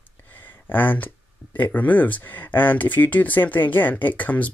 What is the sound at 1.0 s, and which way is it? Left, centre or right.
Speech, left.